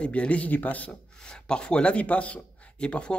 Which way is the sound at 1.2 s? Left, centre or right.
Centre.